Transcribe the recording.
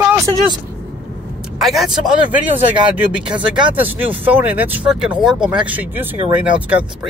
Sausages, I got some other videos I gotta do because I got this new phone and it's freaking horrible. I'm actually using it right now. It's got